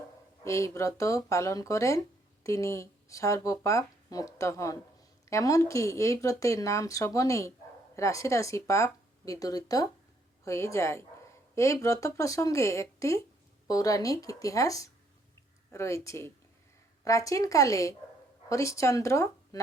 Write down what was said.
এই ব্রত পালন করেন তিনি সর্বপাপ মুক্ত হন। এমনকি এই ব্রতের নাম শ্রবণেই রাশি রাশি পাপ বিদূরিত হয়ে যায়। এই ব্রত প্রসঙ্গে একটি পৌরাণিক ইতিহাস রয়েছে। প্রাচীনকালে হরিশ্চন্দ্র।